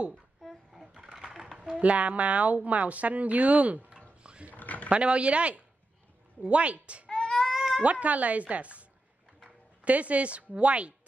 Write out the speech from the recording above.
Là màu màu xanh dương. Màu này màu gì đây? White. What color is this? This is white.